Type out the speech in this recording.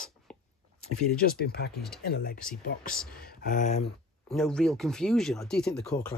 If it had just been packaged in a Legacy box, no real confusion. I do think the Core